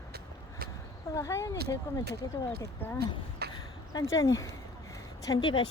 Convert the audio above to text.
와, 하연이 데리고 오면 되게 좋아하겠다. 완전히 잔디밭.